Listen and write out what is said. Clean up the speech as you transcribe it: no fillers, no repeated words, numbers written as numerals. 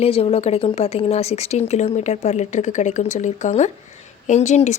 Mileage எவ்வளோ கிடைக்கும்னு பார்த்தீங்கன்னா 16 கிலோமீட்டர் பர் லிட்டருக்கு கிடைக்கும்னு சொல்லியிருக்காங்க. என்ஜின்.